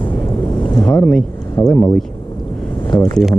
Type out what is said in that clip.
Гарний, але малий. Давайте його.